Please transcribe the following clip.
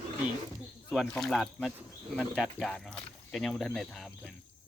มีส่วนของรัฐมาจัดการเนาะครับก็ยังบ่ทันได้ถามเพิ่น